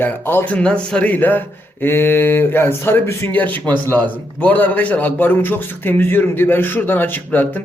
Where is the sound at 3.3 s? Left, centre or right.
Left.